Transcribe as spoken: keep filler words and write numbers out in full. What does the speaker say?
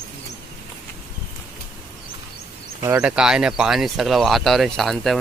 मला वाटतं काय नाही, पाणी सगळं वातावरण शांत आहे.